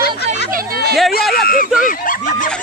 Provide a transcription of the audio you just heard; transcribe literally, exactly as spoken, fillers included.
There, yeah, yeah, keep doing.